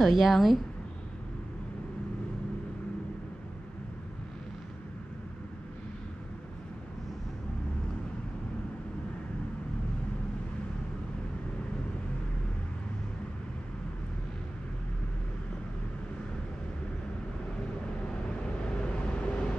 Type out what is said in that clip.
Thời gian ấy.